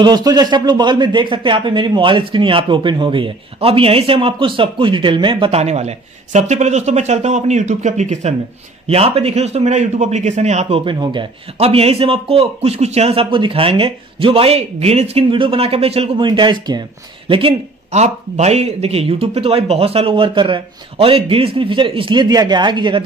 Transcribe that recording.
तो दोस्तों जस्ट आप लोग बगल में देख सकते हैं यहाँ पे मेरी मोबाइल स्क्रीन यहाँ पे ओपन हो गई है। अब यहीं से हम आपको सब कुछ डिटेल में बताने वाले हैं। सबसे पहले दोस्तों मैं चलता हूँ अपनी यूट्यूब के एप्लीकेशन में। यहाँ पे देखिए दोस्तों मेरा यूट्यूब एप्लीकेशन यहाँ पे ओपन हो गया है। अब यहीं से हम आपको कुछ कुछ चैनल्स आपको दिखाएंगे जो भाई green screen video बना के अपने चैनल को मोनेटाइज किए हैं। लेकिन आप भाई देखिए यूट्यूब पे तो भाई बहुत सारे लोग वर्क कर रहे हैं और एक green screen feature इसलिए दिया गया है कि अगर